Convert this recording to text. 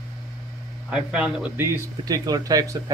I found that with these particular types of